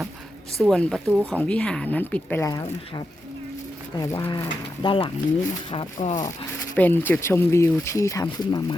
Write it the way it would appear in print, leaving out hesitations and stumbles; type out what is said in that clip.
ส่วนประตูของวิหารนั้นปิดไปแล้วนะครับ แต่ว่าด้านหลังนี้นะครับก็เป็นจุดชมวิวที่ทำขึ้นมาใหม่